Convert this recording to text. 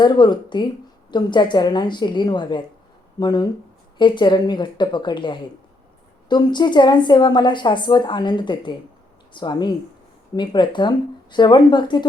सर्व वृत्ती तुमच्या चरणांशी लीन व्हाव्यात म्हणून हे चरण मी घट्ट पकडले आहेत. तुमची चरणसेवा मला शाश्वत आनंद देते. स्वामी, मी प्रथम श्रवणभक्तीतून.